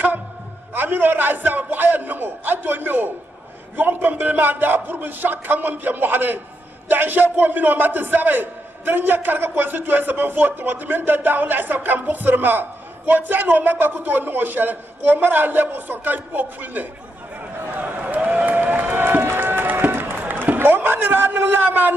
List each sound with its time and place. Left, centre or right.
0.7 s a man's voice: right
18.5 s run: right